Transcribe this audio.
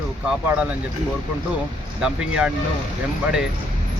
కాపాడాలని చెప్పి కోరుకుంటూ డంపింగ్ యార్డ్ను వెంబడే.